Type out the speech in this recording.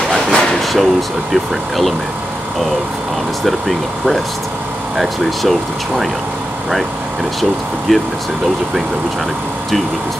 I think it just shows a different element of, instead of being oppressed, actually it shows the triumph, right? And it shows the forgiveness, and those are things that we're trying to do with this.